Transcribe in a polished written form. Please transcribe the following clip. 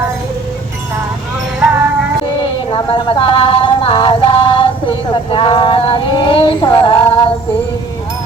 नमस्कार माझा श्री ज्ञानेश्वरासी.